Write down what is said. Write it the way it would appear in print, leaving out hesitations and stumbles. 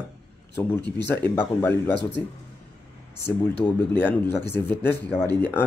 Se yon boul ki pwisan e m pa konn ba li pa soti. Se boul towo begle a, nou di sa ki se 29 ki ka valide.